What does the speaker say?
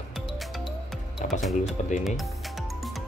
Kita pasang dulu seperti ini.